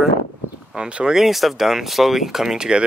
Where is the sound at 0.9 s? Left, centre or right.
Right.